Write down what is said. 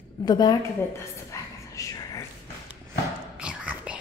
The back of it, that's the back of the shirt. I love